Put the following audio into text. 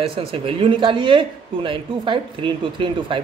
से वैल्यू निकालिए 2925 3 into 3 into 5।